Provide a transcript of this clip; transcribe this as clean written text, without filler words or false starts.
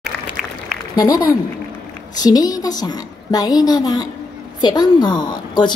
7番指名打者前川、背番号